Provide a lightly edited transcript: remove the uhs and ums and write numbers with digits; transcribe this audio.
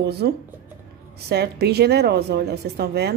Certo? Bem generosa, olha, vocês estão vendo?